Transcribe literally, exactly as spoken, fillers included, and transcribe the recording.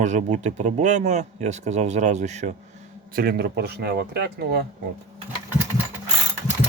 Може бути проблема. Я сказав зразу, що циліндропоршнева крякнула. От.